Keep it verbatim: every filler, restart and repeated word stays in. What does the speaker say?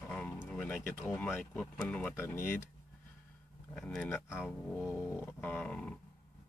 Um, when I get all my equipment, what I need, and then I will um,